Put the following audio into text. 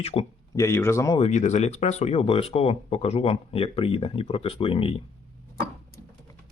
Пічку. Я її вже замовив, їде з Аліекспресу, і обов'язково покажу вам, як приїде, і протестуємо її.